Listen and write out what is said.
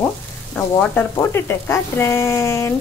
நான் வாட்டர் போட்டுட்டு காட்டுறேன்.